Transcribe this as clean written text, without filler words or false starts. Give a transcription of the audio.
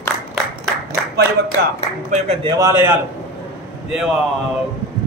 31 దేవాలయాలు.